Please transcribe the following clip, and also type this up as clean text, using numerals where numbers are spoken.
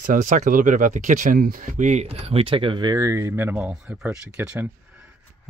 So let's talk a little bit about the kitchen. We take a very minimal approach to kitchen.